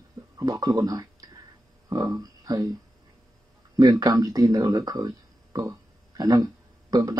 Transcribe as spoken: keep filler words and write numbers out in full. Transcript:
របស់ខ្លួនហើយ ហើយមានកម្មជាទីនៅលើឃើញ ព្រោះអាហ្នឹងបើ។